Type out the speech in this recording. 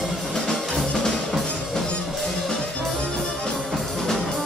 (no speech)